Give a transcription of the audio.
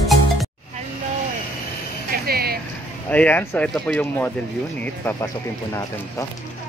Hello. Kasi Ayan, so ito po yung model unit. Papasukin po natin to.